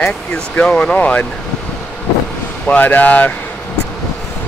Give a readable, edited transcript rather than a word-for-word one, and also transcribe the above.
Heck is going on, but.